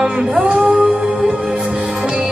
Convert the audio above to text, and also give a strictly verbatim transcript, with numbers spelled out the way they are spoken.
Bones.